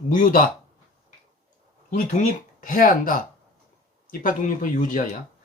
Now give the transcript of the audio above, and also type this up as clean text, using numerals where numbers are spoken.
무효다. 우리 독립해야 한다. 28 독립의 요지야.